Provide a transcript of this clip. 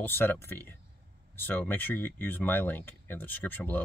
Setup fee. So make sure you use my link in the description below.